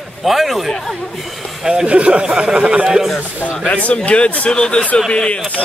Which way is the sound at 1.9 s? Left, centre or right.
Right.